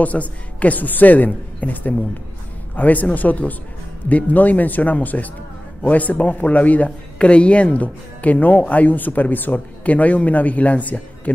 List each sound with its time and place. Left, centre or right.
0.0 s speech: left